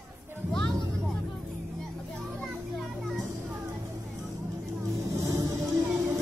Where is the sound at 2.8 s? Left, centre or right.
Centre.